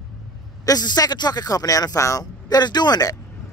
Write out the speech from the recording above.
This is the second trucking company I found that is doing that.